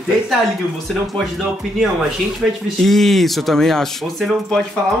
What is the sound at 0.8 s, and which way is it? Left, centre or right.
Speech, centre.